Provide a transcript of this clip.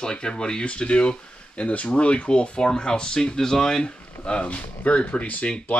Like everybody used to do, in this really cool farmhouse sink design. Very pretty sink, black.